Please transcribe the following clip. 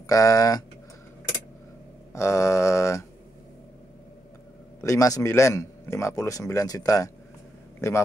Angka 59 juta.